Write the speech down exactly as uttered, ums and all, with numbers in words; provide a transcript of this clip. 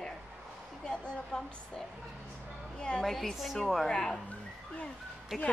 You got little bumps there. Yeah, It might be that's when you sore. growl. Yeah. It could.